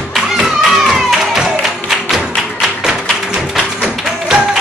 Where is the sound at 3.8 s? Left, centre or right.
Centre.